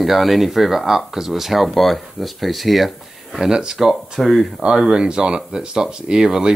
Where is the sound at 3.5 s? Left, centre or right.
Centre.